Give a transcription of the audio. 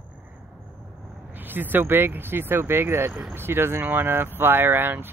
She's so big that she doesn't want to fly around.